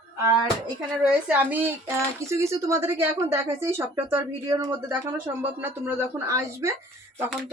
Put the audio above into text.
আর এখানে রয়েছে, আমি কিছু কিছু তোমাদেরকে এখন দেখাচ্ছি, সবটা তো আর ভিডিওর মধ্যে দেখানো সম্ভব না, তোমরা যখন আসবে তখন।